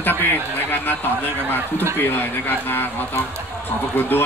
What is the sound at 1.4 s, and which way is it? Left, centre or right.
Speech, left.